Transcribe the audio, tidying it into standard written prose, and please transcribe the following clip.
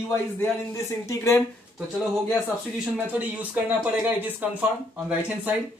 is there in this integrand. तो चलो हो गया, सब्स्टिट्यूशन मेथड ही यूज करना पड़ेगा, it is confirm on right hand side.